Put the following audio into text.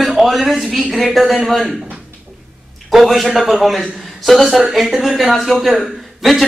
Will always be greater than 1, coefficient of performance. So the interviewer can ask you, okay, which